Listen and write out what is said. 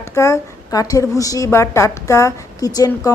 টাটকা কাঠের ভুসি বা টাটকা কিচেন।